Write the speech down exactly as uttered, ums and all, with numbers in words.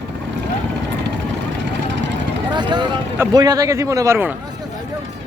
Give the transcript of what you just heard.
বইটা থেকে জীবনে পারবো না।